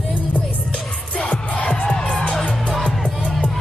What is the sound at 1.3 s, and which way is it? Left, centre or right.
Music, left.